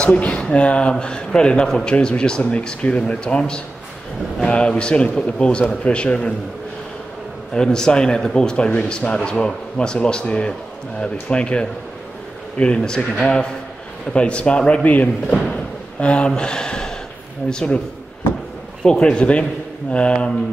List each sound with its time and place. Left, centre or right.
0.0 s speech: left
7.5 s speech: centre
15.3 s a sound: centre
17.5 s speech: centre
18.9 s speech: centre